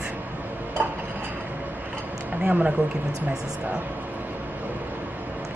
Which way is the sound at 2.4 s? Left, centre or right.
Right.